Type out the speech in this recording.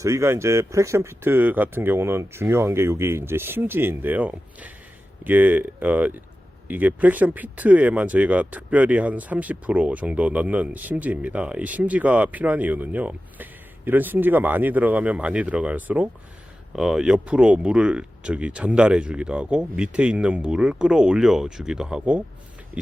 저희가 이제 fraction peat 같은 경우는 중요한 게 여기 이제 심지인데요. 이게 fraction peat에만 저희가 특별히 한 30% 정도 넣는 심지입니다. 이 심지가 필요한 이유는요. 이런 심지가 많이 들어가면 많이 들어갈수록 옆으로 물을 전달해 주기도 하고 밑에 있는 물을 끌어올려 주기도 하고, 이